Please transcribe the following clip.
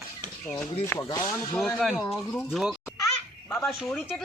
ઓગળી પગાવવાનું પડે છે, ઓગળું. જો. બાબા, સોરી.